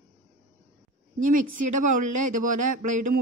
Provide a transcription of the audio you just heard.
ഇനി മിക്സിയുടെ ബൗളിൽ ഇതുപോലെ ബ്ലേഡ്